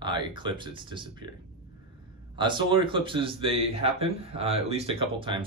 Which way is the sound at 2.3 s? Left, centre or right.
Centre.